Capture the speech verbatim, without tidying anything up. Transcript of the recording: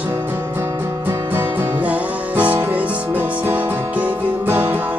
Last Christmas, I gave you my heart.